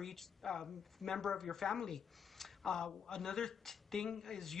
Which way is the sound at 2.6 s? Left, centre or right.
Left.